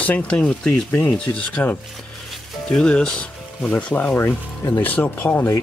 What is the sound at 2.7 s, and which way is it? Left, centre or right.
Speech, centre.